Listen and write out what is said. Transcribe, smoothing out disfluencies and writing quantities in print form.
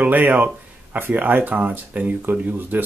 Layout of your icons, then you could use this.